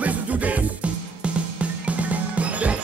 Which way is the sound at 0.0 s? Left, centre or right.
Right.